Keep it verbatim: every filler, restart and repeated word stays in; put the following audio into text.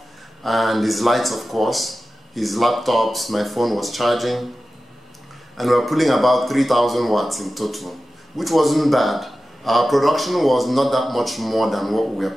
and his lights, of course, his laptops, my phone was charging, and we were pulling about three thousand watts in total, which wasn't bad. Our production was not that much more than what we were.